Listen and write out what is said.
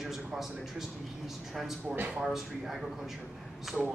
Across electricity, heat, transport, forestry, agriculture, so on.